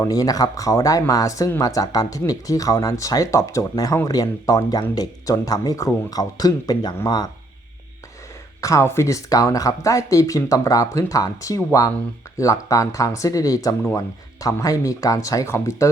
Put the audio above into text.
นี้นะครับเขาได้มาซึ่งมาจากการเทคนิคที่เขานั้นใช้ตอบโจทย์ในห้องเรียนตอนยังเด็กจนทำให้ครูของเขาทึ่งเป็นอย่างมาก คาร์ล ฟรีดริช เกาส์นะครับได้ตีพิมพ์ตำราพื้นฐานที่วางหลักการทางทฤษฎีจำนวนทำให้มีการใช้คอมพิวเตอร์